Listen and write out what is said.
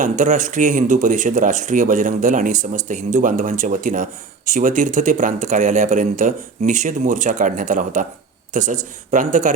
आंतरराष्ट्रीय हिंदू परिषद, राष्ट्रीय बजरंग दल आणि समस्त हिंदू बांधवांच्या वतीनं शिवतीर्थ ते प्रांत कार्यालयापर्यंत निषेध मोर्चा काढण्यात आला होता. तसंच प्रांत.